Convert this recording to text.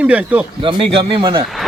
ભેંસ તો. ગમી ગમી મને.